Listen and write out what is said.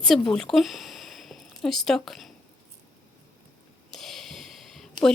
Цибульку. Ось так.